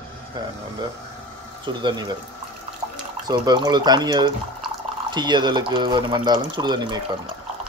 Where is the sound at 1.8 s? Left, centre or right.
Centre.